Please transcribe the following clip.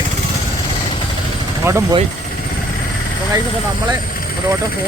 അങ്ങോട്ടും പോയി. അപ്പോൾ ഗൈസ്, അപ്പോൾ നമ്മളെ ഒരു ഓട്ടോ.